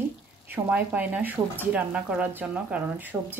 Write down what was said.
সময় পাই না সবজি রান্না করার জন্য, কারণ সবজি